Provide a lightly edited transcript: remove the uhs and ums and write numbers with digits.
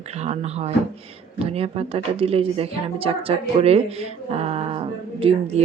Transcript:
ঘ্রাণ হয়। ধনিয়া পাতাটা দিলে যে দেখেন আমি চাকচাক করে ডিম দিয়ে।